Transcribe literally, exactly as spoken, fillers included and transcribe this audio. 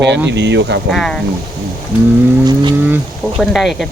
แม่นอีหลีอยู่ครับผม ค่ะ อืมอืม อืม ผู้คนได้ก็